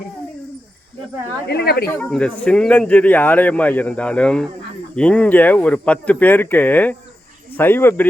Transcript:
இந்த சின்னஞ்சிறிய ஆலயமாக இருந்தாலும் இங்கே ஒரு 10 பேருக்கு சைவ.